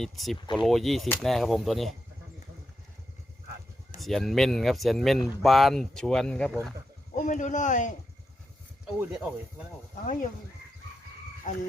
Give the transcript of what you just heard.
10กว่าโล20แน่ครับผมตัวนี้ เสียนเม่นครับเสียนเม่นบ้านชวนครับผม โอ้ไม่ดูหน่อย โอ้ยเด็ดออกเลยมันออก อ๋ออย่า อัน